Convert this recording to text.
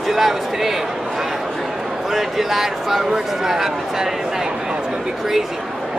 July was today. 4th of July, the fireworks is gonna happen Saturday night, man. It's gonna be crazy.